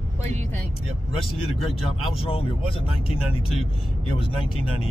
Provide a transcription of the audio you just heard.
What do you think? Yep, Rusty did a great job. I was wrong. It wasn't 1992. It was 1998.